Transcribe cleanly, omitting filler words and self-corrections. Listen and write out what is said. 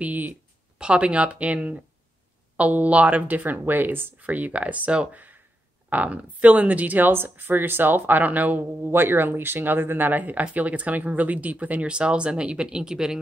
be popping up in a lot of different ways for you guys. So fill in the details for yourself. I don't know what you're unleashing other than that. I feel like it's coming from really deep within yourselves and that you've been incubating.